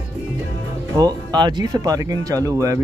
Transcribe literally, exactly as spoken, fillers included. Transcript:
वो आज ही से पार्किंग चालू हुआ है अभी।